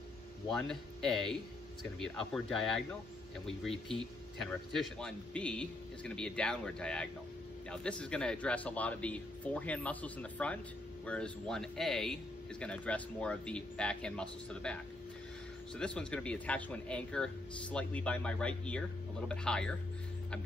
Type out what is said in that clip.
1A is going to be an upward diagonal, and we repeat 10 repetitions. 1B is going to be a downward diagonal. Now this is going to address a lot of the forehand muscles in the front, whereas 1A is going to address more of the backhand muscles to the back. So this one's going to be attached to an anchor slightly by my right ear, a little bit higher. I'm